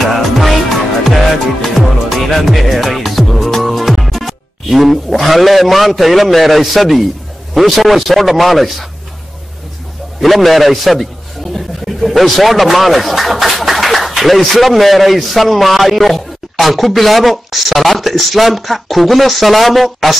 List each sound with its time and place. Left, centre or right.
0.0 s music: centre
7.5 s speech: centre
10.2 s speech: centre